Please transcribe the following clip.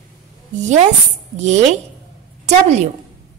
S A W.